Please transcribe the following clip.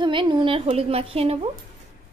প্রথমে নুন আর হলুদ মাখিয়ে নেব।